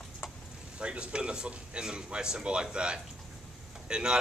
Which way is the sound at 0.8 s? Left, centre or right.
Centre.